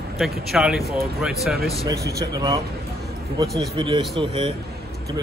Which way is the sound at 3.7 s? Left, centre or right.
Centre.